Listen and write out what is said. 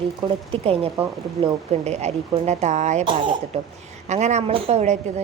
അരീക്കോട് എത്തിക്കഴിഞ്ഞപ്പോൾ ഒരു ബ്ലോക്ക് ഉണ്ട് അരീക്കോടിന്റെ താഴെ ഭാഗത്തിട്ടോ. അങ്ങനെ നമ്മളിപ്പോൾ എവിടെ എത്തിയത്?